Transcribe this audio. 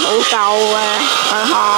Phụ cầu bờ hồ.